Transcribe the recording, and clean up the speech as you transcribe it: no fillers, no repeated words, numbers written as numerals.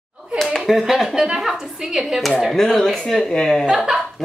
Okay, then I have to sing it hipster. Yeah. No, let's do it. Yeah.